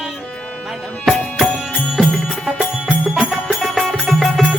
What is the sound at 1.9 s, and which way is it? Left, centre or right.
Music, centre.